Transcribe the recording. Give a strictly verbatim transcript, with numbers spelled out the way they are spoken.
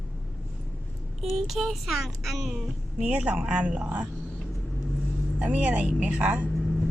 มีแค่สองอัน มีแค่สองอันเหรอ แล้วมีอะไรอีกไหมคะ?